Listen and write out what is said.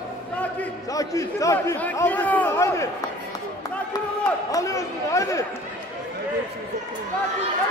Sakin. Sakin, sakin. Aldık bunu, haydi. Sakin olun. Alıyoruz bunu, haydi. Sakin.